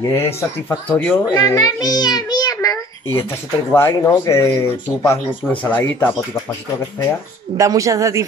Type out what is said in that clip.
Y es satisfactorio y está súper guay, ¿no? Que tú para tu ensaladita, para tu gazpachito, lo que sea. Da mucha satisfacción.